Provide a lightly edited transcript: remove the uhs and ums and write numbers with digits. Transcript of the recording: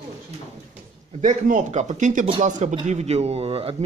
Де кнопка? Покиньте, будь ласка, будівлю.